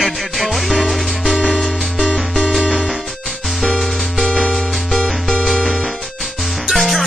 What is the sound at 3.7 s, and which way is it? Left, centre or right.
Music, left.